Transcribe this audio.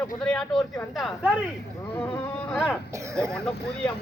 குதிரையாட்டம் ஒருத்தி வந்தா. சரி. உன்ன கூதிய.